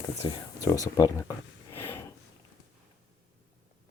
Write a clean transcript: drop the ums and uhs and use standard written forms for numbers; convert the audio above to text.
Цього суперника.